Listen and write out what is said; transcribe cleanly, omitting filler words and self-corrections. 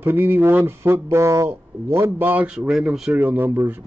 Panini One Football, one box, random serial numbers.